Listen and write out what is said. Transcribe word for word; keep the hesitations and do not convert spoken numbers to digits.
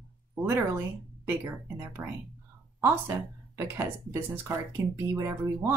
Literally bigger in their brain. Also, because business cards can be whatever we want.